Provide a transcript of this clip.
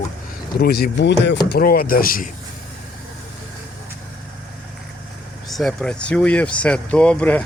Друзі, буде в продажі. Все працює, все добре.